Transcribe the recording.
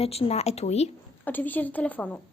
Rzecz na etui. Oczywiście do telefonu.